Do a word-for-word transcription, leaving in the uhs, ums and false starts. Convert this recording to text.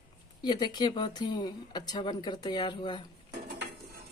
ये देखिए बहुत ही अच्छा बनकर तैयार हुआ है।